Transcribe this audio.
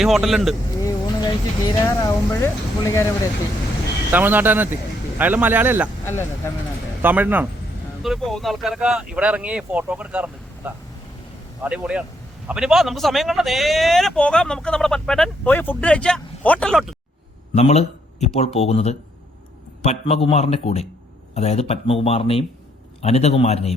ഈ ഹോട്ടലുണ്ട്. ഈ ഊണ് കഴിച്ച് തീരാറാവുമ്പോൾ പുള്ളിക്കാരൻ ഇവിടെ എത്തി. തമിഴ്നാട്ടുകാരനെത്തി. അയാൾ മലയാളിയല്ല? അല്ലല്ല, തമിഴ്നാട്ട്. തമിഴിനാണ്. പോകുന്ന ആൾക്കാരൊക്കെ ഇവിടെ ഇറങ്ങി ഫോട്ടോ ഒക്കെ എടുക്കാറുണ്ട് കേട്ടാ. അടിപൊളിയാണ്. അപ്പൊ ഇനിയിപ്പോ നമുക്ക് സമയം കണ്ട നേരെ പോകാം. നമുക്ക് നമ്മുടെ പത്മേട്ടൻ പോയി ഫുഡ് കഴിച്ച ഹോട്ടലിലോട്ട്. നമ്മൾ ഇപ്പോൾ പോകുന്നത് പത്മകുമാറിന്റെ കൂടെ, അതായത് പത്മകുമാറിനെയും അനിതകുമാറിനെയും.